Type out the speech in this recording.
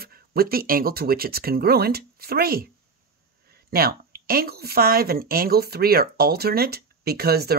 with the angle to which it's congruent, 3. Now, angle 5 and angle 3 are alternate because they're